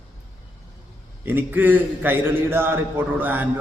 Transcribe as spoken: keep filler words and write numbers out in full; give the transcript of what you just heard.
എനിക്ക് കൈരളിയുടെ ആ റിപ്പോർട്ടറോട് ആൻഡോ.